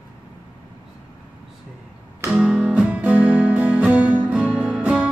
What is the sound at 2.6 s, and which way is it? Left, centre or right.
Music, centre.